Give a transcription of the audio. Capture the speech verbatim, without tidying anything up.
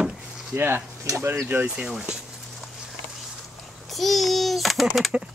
Yeah, peanut butter jelly sandwich. Cheese.